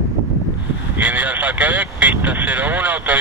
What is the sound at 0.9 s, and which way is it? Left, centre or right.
Speech, centre.